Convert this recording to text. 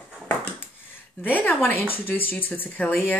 Then I want to introduce you to Takolia.